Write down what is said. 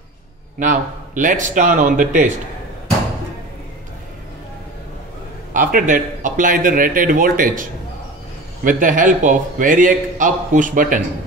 Now let's turn on the test. After that, apply the rated voltage with the help of Variac up push button.